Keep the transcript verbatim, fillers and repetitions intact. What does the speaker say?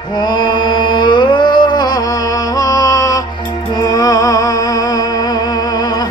Oh, oh, oh.